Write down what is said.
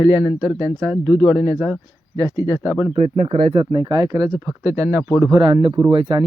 झाल्यानंतर त्यांचा दूध वाढवण्याचा जास्तीत जास्त आपण प्रयत्न करायचाच नाही. काय करायचं, फक्त त्यांना पोटभर अन्न पुरवायचं आणि.